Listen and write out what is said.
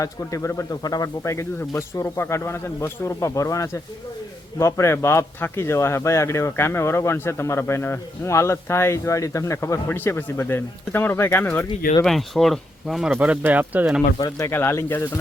રાજકોટથી, બરાબર. તો ફટાફટ પપ્પાએ કીધું છે 200 રૂપિયા કાઢવાના છે ને 200 રૂપિયા ભરવાના છે. બાપરે બાપ, થાકી જવા હે ભાઈ. આગળ હવે કામે વરગવાનું છે તમારા ભાઈને. હું હાલત થાય એ જ વાળી તમને ખબર પડશે પછી બધાને. તમારો ભાઈ કામે વર્ગી ગયો છે ભાઈ. છોડ અમારા ભરતભાઈ આપતા હતા ને અમારા ભરતભાઈ કાલે હાલીને ગયા છે. તમે.